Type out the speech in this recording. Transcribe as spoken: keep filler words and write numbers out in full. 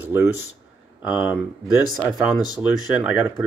Loose. Um, this, I found the solution. I gotta put